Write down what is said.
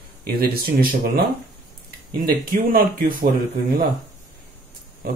இது டிஸ்டிங்விஷபிள்னா இந்த Q0 Q4 இருக்குங்களா?